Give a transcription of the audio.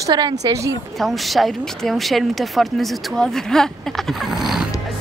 Restaurantes, é giro. Está um cheiro, isto é um cheiro muito forte, mas eu estou a adorar.